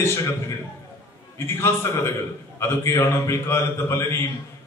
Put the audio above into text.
കഥകൾ, ഇതിഹാസ കഥകൾ, അതൊക്കെയാണ് പിൽക്കാലത്ത് പലരെയും.